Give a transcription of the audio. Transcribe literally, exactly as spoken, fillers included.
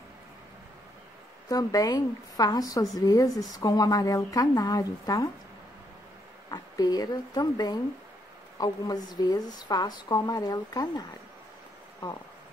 Também faço, às vezes, com o amarelo canário, tá? A pera também, algumas vezes, faço com amarelo canário, ó.